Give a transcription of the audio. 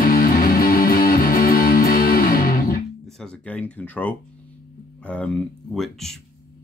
This has a gain control, which